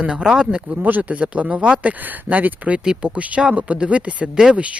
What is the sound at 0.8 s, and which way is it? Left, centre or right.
Speech, right.